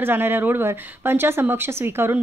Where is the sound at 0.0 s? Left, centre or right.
Right.